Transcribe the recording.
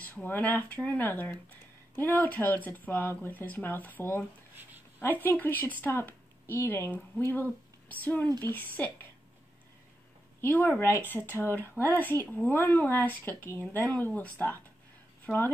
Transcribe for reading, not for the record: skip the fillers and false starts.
One after another. "You know, Toad," said Frog with his mouth full, "I think we should stop eating. We will soon be sick." "You are right," said Toad. "Let us eat one last cookie, and then we will stop." Frog.